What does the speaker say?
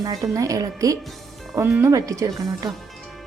നന്നായിട്ടൊന്ന് ഇളക്കി ഒന്ന് വറ്റിച്ചെടുക്കണം കേട്ടോ.